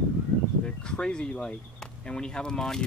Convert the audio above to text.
They're crazy light, and when you have them on, you